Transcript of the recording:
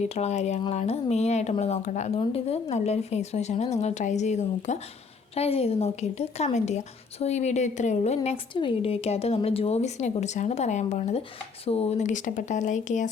വേണ്ടിയിട്ടുള്ള കാര്യങ്ങളാണ് മെയിനായിട്ട് നമ്മൾ നോക്കേണ്ടത്. അതുകൊണ്ട് ഇത് നല്ലൊരു ഫേസ് വാഷാണ്. നിങ്ങൾ ട്രൈ ചെയ്ത് നോക്കുക. ട്രൈ ചെയ്ത് നോക്കിയിട്ട് കമൻറ്റ് ചെയ്യുക. സോ ഈ വീഡിയോ ഇത്രയേ ഉള്ളൂ. നെക്സ്റ്റ് വീഡിയോയ്ക്കകത്ത് നമ്മൾ ജോബിസിനെ കുറിച്ചാണ് പറയാൻ പോകുന്നത്. സോ നിങ്ങൾക്ക് ഇഷ്ടപ്പെട്ടാൽ ലൈക്ക് ചെയ്യുക.